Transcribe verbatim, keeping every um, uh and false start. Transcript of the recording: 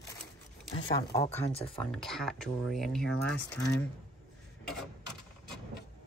I found all kinds of fun cat jewelry in here last time.